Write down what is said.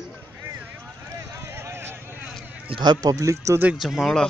भाई पब्लिक तो देख जमावड़ा।